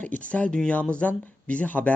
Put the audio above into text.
İçsel dünyamızdan bizi